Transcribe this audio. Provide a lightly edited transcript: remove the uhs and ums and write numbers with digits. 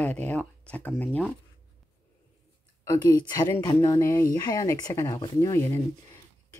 돼요. 잠깐만요. 여기 자른 단면에 이 하얀 액체가 나오거든요. 얘는.